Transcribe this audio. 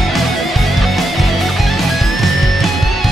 (no speech)